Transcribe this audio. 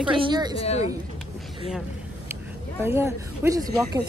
Fresh air is free. Yeah. But yeah, we just walking.